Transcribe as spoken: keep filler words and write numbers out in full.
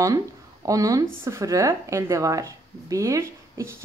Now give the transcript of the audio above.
on, onun sıfırı elde var. bir, iki.